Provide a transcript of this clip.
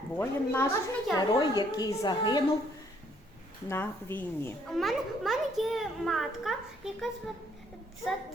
Воїн наш, герой, який загинув на війні. У мене є матка, яка звати.